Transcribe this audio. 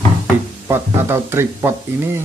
Bipod atau tripod ini